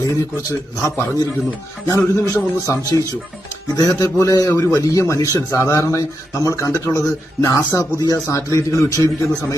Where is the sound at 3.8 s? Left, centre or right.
Left.